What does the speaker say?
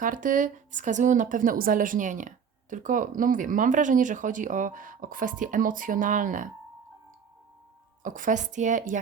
Karty wskazują na pewne uzależnienie. Tylko, no mówię, mam wrażenie, że chodzi o kwestie emocjonalne, o kwestie,